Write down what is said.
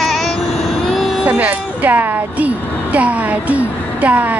Samuel, daddy, daddy, daddy.